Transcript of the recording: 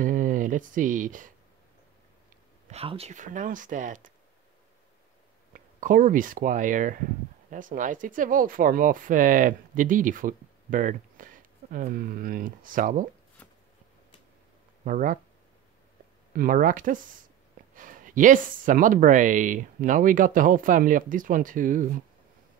Let's see. How do you pronounce that? Corvisquire. That's nice. It's evolved form of the Didi bird. Sabo. Maractus. Yes, a Mudbray. Now we got the whole family of this one too.